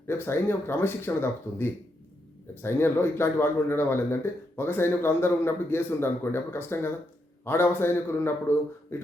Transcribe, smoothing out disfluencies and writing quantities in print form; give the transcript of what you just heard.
రేపు సైన్యం క్రమశిక్షణ తప్పుతుంది. రేపు సైన్యంలో ఇట్లాంటి వాళ్ళు ఉండడం వల్ల ఏంటంటే మగ సైనికులు అందరూ ఉన్నప్పుడు గేసు ఉంది అనుకోండి, అప్పుడు కష్టం కదా. ఆడవ సైనికులు ఉన్నప్పుడు ఇటు.